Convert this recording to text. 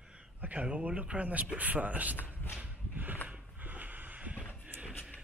Okay, well, we'll look around this bit first.